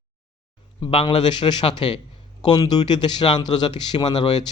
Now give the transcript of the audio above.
বাংলাদেশের সাথে কোন দুইটি দেশের আন্তর্জাতিক সীমানা রয়েছে?